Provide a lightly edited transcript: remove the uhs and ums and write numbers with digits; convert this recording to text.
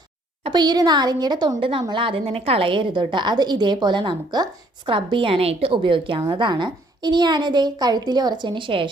അപ്പോൾ ഈ ഒരു നാരങ്ങയുടെ തൊണ്ട് നമ്മൾ ആദ്യം തന്നെ കളയരുത് കേട്ടോ. അത് ഇതേപോലെ നമുക്ക് സ്ക്രബ് ചെയ്യാനായിട്ട് ഉപയോഗിക്കാവുന്നതാണ്. ഇനി ഞാനിതേ കഴുത്തിൽ ഉരച്ചതിന് ശേഷം.